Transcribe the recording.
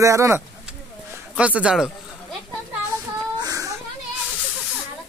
हेर न कस्तो जाडो।